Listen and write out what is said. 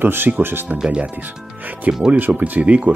Τον σήκωσε στην αγκαλιά της και μόλις ο πιτσιρίκος